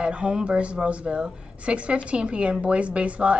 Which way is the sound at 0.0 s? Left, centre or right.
Right.